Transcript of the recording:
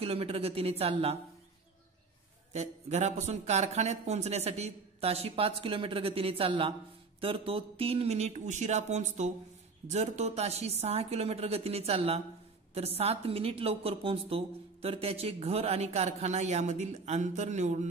Kilometre गतीने चालला, त्या घरापासून कारखान्यात पोहोचण्यासाठी ताशी 5 किलोमीटर गतीने चालला तर तो 3 मिनिट उशिरा पोहोचतो. जर तो ताशी 6 किलोमीटर गतीने चालला तर 7 मिनिट लवकर पोहोचतो. तर त्याचे घर आणि कारखाना यामधील अंतर.